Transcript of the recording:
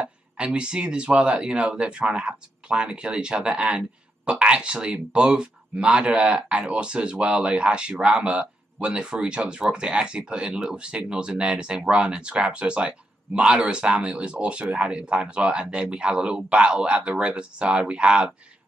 And we see as well that, you know, they're trying to plan to kill each other, but actually both Madara and also as well like Hashirama, when they threw each other's rocks, they actually put in little signals in there to say run and scrap. So it's like Madara's family was also had it in plan as well. And then we have a little battle at the riverside. We have